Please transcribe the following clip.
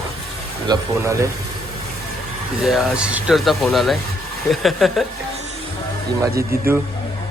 तिला फोन आले, तिच्या सिस्टरचा फोन आलाय. ही माझी दिदू.